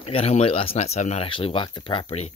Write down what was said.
I got home late last night, so I've not actually walked the property.